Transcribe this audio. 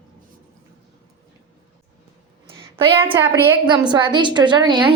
તૈયાર છે આપણી એકદમ સ્વાદિષ્ટ ચટણી.